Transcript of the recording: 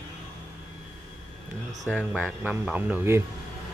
Sơn bạc mâm bọng đồ ghim.